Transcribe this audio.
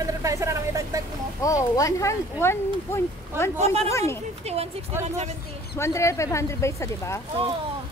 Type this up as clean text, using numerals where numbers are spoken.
100 pesos na lang idagdag mo. Oh, 100, 1.1 eh. 150, 160, 170. 100, 500 ba isa, di ba? So, Oo.